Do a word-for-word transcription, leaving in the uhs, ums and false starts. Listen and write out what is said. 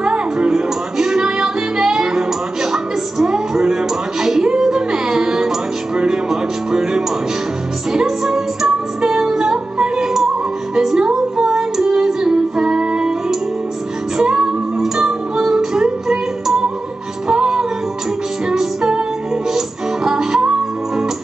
Pretty much. You know your limit. Pretty much. You understand. Pretty much. Are you the man? Pretty much, pretty much, pretty much. Citizens don't stand up anymore. There's no point losing face. Seven, one, two, three, four. Politics in space. Uh-huh.